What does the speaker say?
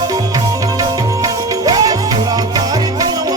એ સુરા તારી.